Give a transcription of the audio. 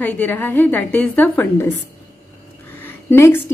दिखाई दे रहा है, that is the fundus. Next.